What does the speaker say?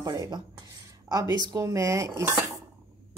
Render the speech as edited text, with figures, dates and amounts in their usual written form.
पड़ेगा। अब इसको मैं इस